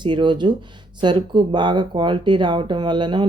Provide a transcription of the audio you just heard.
ఈరోజు సరుకు బాగా క్వాలిటీ రావటం వలన.